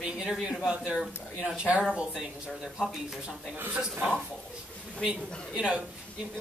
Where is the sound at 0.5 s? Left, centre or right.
Centre.